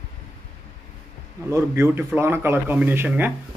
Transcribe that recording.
நல்ல ஒரு பியூட்டிஃபுல்லான கலர் காம்பினேஷனுங்க.